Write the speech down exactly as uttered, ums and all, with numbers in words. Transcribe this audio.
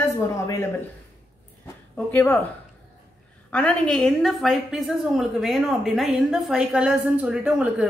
வரும் அவைலபிள். ஓகேவா? ஆனால் நீங்கள் எந்த ஃபைவ் பீசஸ் உங்களுக்கு வேணும் அப்படின்னா எந்த ஃபைவ் கலர்ஸ்ன்னு சொல்லிட்டு உங்களுக்கு.